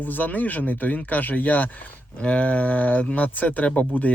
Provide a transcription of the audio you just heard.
Занижений, то він каже, на це треба буде.